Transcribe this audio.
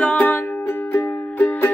On.